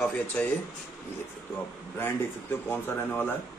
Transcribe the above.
काफ़ी अच्छा है ये देख सकते हो आप, ब्रांड देख सकते हो कौन सा रहने वाला है।